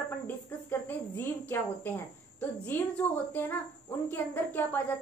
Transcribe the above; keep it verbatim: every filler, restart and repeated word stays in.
अपन discuss करते हैं जीव क्या होते हैं। तो जीव जो होते हैं ना, उनके अंदर क्या पाया जाता